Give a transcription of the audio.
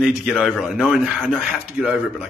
Need to get over it. I know I have to get over it, but I